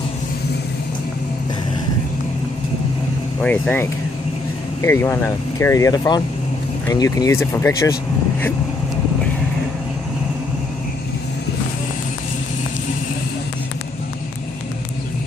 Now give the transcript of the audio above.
What do you think? Here, you want to carry the other phone? And you can use it for pictures?